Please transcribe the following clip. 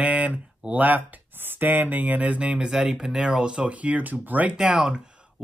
Man left standing, and his name is Eddy Pineiro. So here to break down